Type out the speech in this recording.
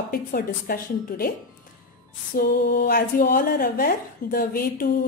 Topic for discussion today. So as you all are aware, the way to